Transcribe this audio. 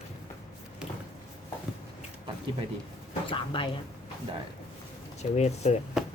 ตัดกี่ใบดี สามใบครับ ได้ ใช้เวท search